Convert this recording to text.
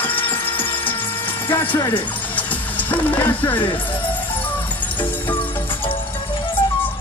Get ready. Get ready.